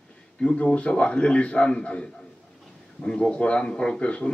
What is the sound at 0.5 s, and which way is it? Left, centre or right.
A man's voice, left.